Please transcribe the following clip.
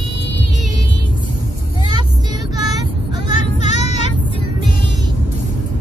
But I've still got a lot of fun left in me.